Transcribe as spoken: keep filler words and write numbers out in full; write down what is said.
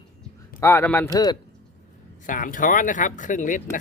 ก็น้ำมันพืช สามช้อนนะครับ ครึ่งลิตรนะ